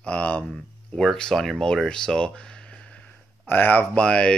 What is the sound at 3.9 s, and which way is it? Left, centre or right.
Speech, centre.